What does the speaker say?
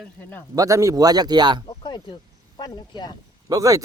บ่ทันมีผัวจักเทื่อ บ่เคยถืกฟันจักเทื่อ บ่เคย